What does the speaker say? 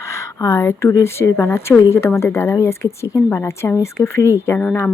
আর একটু রিলস টিলস বানাচ্ছি। ওইদিকে তোমাদের দাদাভাই আজকে চিকেন বানাচ্ছে, আমি আজকে ফ্রি, কেননা।